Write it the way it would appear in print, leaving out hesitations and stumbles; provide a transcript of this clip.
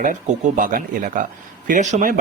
Cocoa বাগান এলাকা। ফেরার সময়।